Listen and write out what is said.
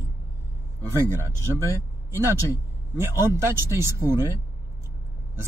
wygrać, żeby inaczej nie oddać tej skóry.